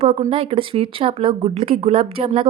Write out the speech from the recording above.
పోకుండా ఇక్కడ sweet shop లో గుడ్లకి గులాబ్ జామ్ లాగా.